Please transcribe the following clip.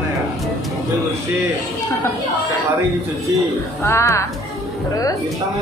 Ya, mobil bersih, setiap hari dicuci. Wah, terus? Bintang.